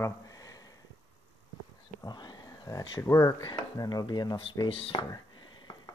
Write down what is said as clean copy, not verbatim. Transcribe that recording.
So that should work. Then there'll be enough space for